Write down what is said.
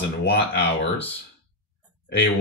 Watt hours. A